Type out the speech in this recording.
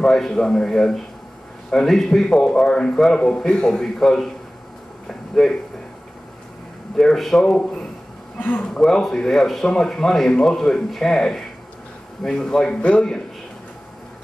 Prices on their heads. And these people are incredible people because they're so wealthy, they have so much money, and most of it in cash. I mean, like billions.